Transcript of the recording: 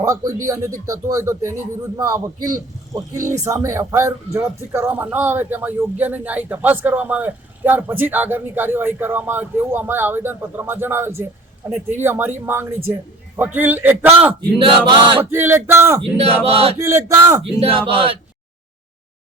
આવા કોઈ બી અનૈતિક તત્વો હોય તો તેની વિરુદ્ધમાં આ વકીલની સામે એફઆઈઆર ઝડપથી કરવામાં ન આવે, તેમાં યોગ્ય અને ન્યાયી તપાસ કરવામાં આવે, ત્યાર પછી જ આગળની કાર્યવાહી કરવામાં આવે તેવું અમારે આવેદનપત્રમાં જણાવેલ છે અને તેવી અમારી માંગણી છે. વકીલ એકતા જિંદાબાદ. વકીલ એકતા જિંદાબાદ. વકીલ એકતા જિંદાબાદ.